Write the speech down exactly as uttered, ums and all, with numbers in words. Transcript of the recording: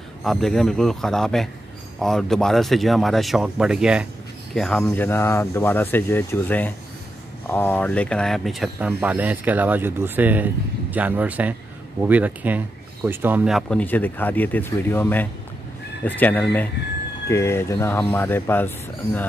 आप देख रहे हैं बिल्कुल ख़राब है। और दोबारा से जो है हमारा शौक़ बढ़ गया है कि हम जो ना दोबारा से जो है चूज़े और लेकर आए अपनी छत पर हम पालें। इसके अलावा जो दूसरे जानवर हैं वो भी रखे हैं। कुछ तो हमने आपको नीचे दिखा दिए थे इस वीडियो में, इस चैनल में, कि जो ना हमारे पास।